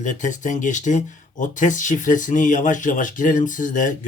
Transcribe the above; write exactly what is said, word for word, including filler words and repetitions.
Testten geçti. O test şifresini yavaş yavaş girelim. Siz de.